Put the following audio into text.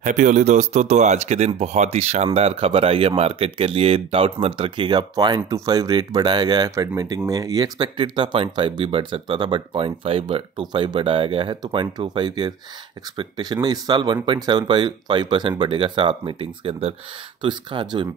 Happy Holi दोस्तों। तो आज के दिन बहुत ही शानदार खबर आई है मार्केट के लिए, डाउट मत रखिएगा। 0.25 रेट बढ़ाया गया है फेड मीटिंग में। ये एक्सपेक्टेड था 0.5 भी बढ़ सकता था, बट 0.5 25 बढ़ाया गया है। तो 0.25 के एक्सपेक्टेशन में इस साल 1.755% बढ़ेगा 7 मीटिंग्स के अंदर। तो इसका जो